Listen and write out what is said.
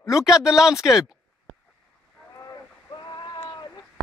Look at the landscape.